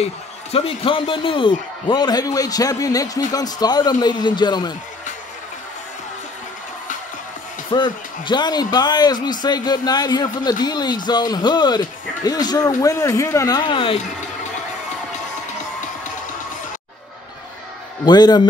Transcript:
To become the new World Heavyweight Champion next week on Stardom, ladies and gentlemen. For Johnny Baez, we say goodnight here from the D-League Zone. Hood is your winner here tonight. Wait a minute.